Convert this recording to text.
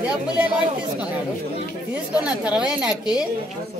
డబ్బు లేని వాడు తీసుకున్నాడు. తీసుకున్న తర్వాత నాకు.